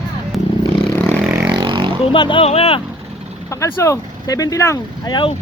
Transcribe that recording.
Matumal, oh, kuya. Pangkalso, 70 lang. Ayaw.